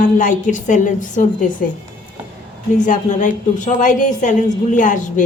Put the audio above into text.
লাইকের চ্যালেঞ্জ চলতেছে, প্লিজ আপনারা একটু সবাই এই চ্যালেঞ্জগুলি আসবে।